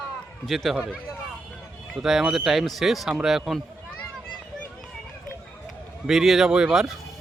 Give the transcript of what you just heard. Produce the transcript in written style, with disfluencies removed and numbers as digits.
যেতে হবে। তো তাই আমাদের টাইম শেষ, আমরা এখন বেরিয়ে যাব এবার।